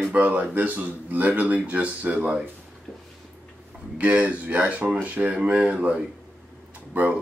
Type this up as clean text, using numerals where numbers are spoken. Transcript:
Bro, like, this was literally just to, like, get his reaction on the shit, man. Like, bro,